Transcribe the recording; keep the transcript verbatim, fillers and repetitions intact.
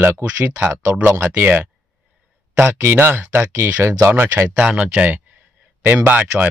Là cú sĩ thả tốt lòng hả tiề ta kỳ na ta kỳ sơn gió nó chạy ta nó chạy bên ba tròi.